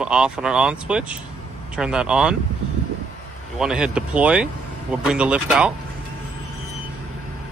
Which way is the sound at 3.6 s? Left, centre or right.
Centre.